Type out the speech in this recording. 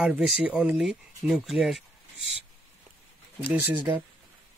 RBC only nuclear. This is the.